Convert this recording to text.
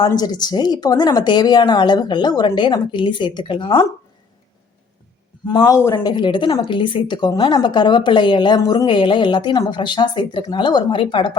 காஞ்சிருச்சு. இப்போ வந்து நம்ம தேவையான அளவுகளில் உருண்டையை நம்ம கிள்ளி சேர்த்துக்கலாம். மாவு உருண்டைகள் எடுத்து நம்ம கிள்ளி சேர்த்துக்கோங்க. நம்ம கருவேப்பிலை இலை, முருங்கை இலை எல்லாத்தையும் நம்ம ஃப்ரெஷ்ஷாக சேர்த்துருக்கனால ஒரு மாதிரி பட.